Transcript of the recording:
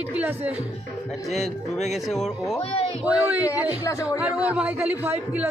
ক্লাসে। আর যে ডুবে গেছে ওর ও ওই আর ওর ভাই খালি 5 ক্লাস।